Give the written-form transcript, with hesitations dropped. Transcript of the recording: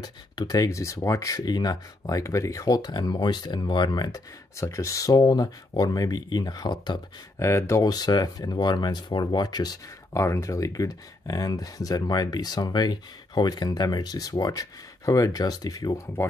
To take this watch in a like very hot and moist environment, such as sauna or maybe in a hot tub. Those environments for watches aren't really good, and there might be some way how it can damage this watch. However, just if you wash